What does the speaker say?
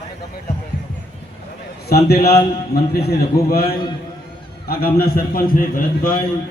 શાંતિલાલ, મંત્રી શ્રી રઘુભાઈ, આ ગામના સરપંચ શ્રી ભરતભાઈ.